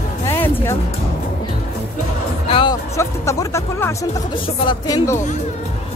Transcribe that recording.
هات يلا. اهو شفت الطابور ده كله عشان تاخد الشوكولاتتين دول.